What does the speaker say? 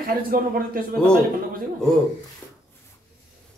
खारेज गर्नुपर्छ त्यसो भए तपाईँले भन्न खोजेको हो।